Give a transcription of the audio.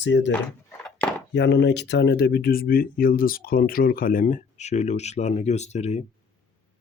Ederim. Yanına iki tane de bir düz bir yıldız kontrol kalemi. Şöyle uçlarını göstereyim.